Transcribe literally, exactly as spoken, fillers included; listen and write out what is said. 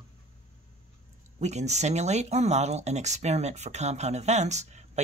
We can simulate or model an experiment for compound events by